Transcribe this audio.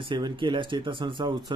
सेवन केल्यास चेतासंस्था.